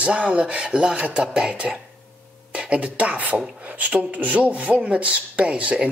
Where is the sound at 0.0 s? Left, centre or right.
Right.